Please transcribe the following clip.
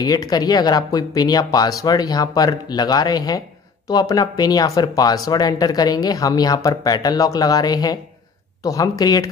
Create करिए। अगर आप कोई पिन या पासवर्ड यहाँ पर लगा रहे हैं तो अपना पिन या फिर पासवर्ड एंटर करेंगे। हम यहाँ पर पैटर्न लॉक लगा रहे हैं तो हम क्रिएट।